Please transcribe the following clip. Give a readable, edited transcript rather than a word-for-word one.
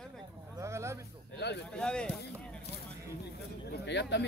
Lo haga el árbitro. El árbitro. Ya ve. Porque ya está.